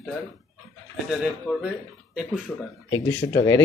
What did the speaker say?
এটা রেট পড়বে 2100 টাকা। 2100 টাকা। এটা।